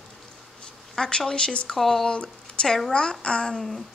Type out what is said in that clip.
Actually, she's called Terra, and